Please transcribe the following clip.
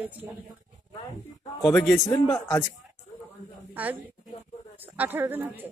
গিয়েছিলাম। কবে গিয়েছিলেন বা আজ? আজ 18 দিন হচ্ছে।